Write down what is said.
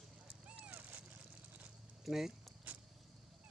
Kini.